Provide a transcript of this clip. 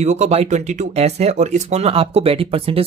Vivo का Y22s है और इस फोन में आपको बैटरी परसेंटेज।